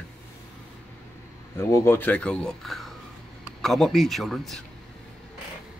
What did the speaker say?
And we'll go take a look. Come with me, children.